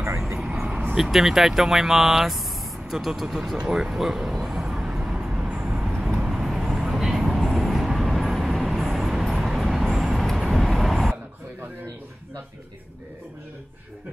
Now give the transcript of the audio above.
行ってみたいと思います。ととととと、おいおいおい。なんかそういう感じになってきてるんで。